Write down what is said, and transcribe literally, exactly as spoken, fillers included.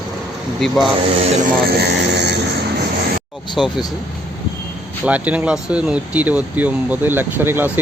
Diba cinemas box office. Platinum class നൂറ്റി ഇരുപത്തി ഒമ്പത്, ലക്ഷറി ക്ലാസ്.